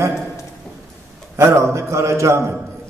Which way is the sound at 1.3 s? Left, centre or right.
Right.